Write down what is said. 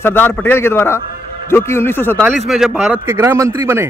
सरदार पटेल के द्वारा, जो कि 1947 में जब भारत के गृह मंत्री बने।